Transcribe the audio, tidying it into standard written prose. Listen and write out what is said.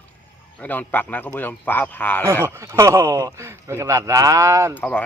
ไม่โดนปักนะคุณผู้ชมฟ้าผ่าเลยอะ โอ้โหไม่ขนาดนั้น เขาบอก